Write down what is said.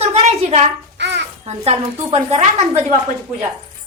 तुला करायची का? हा, चाल मग तू पण करा गणपती बाप्पाची पूजा.